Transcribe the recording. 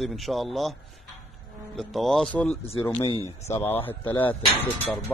ان شاء الله. للتواصل 0100 713 64.